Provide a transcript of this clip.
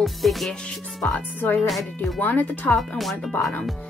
Biggish spots. So I decided to do one at the top and one at the bottom.